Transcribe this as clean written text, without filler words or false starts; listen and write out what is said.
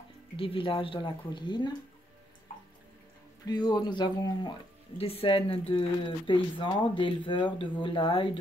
des villages dans la colline. Plus haut, nous avons des scènes de paysans, d'éleveurs, de volailles, de